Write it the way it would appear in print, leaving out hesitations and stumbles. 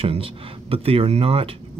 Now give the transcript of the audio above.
But they are not